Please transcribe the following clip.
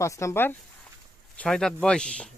5 number, 6 দাঁত বয়স।